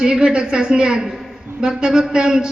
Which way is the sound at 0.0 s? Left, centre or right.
Right.